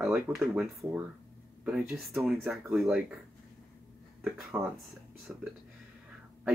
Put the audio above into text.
I like what they went for, but I just don't exactly like the concepts of it. I